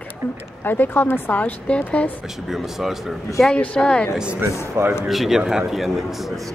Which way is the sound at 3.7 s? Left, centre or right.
Centre.